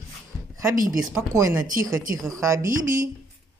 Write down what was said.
Хабиби, спокойно, тихо, тихо, Хабиби.